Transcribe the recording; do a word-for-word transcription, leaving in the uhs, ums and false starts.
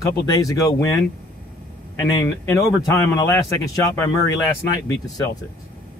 Couple days ago win. And then in overtime on a last second shot by Murray last night beat the Celtics.